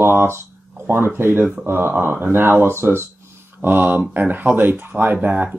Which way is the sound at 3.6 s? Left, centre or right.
Right.